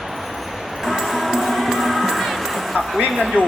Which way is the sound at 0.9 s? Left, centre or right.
Centre.